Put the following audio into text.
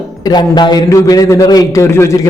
2000 രൂപയാണ് ഇതിന്റെ റേറ്റ് അവർ ചോദിച്ചിരിക്കുന്നത്.